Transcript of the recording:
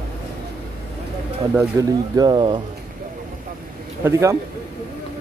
Ada geliga. Hadi kam?